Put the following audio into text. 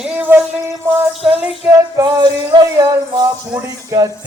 வள்ளி மா சலிக்க காரிலையால் மா புடிக்க.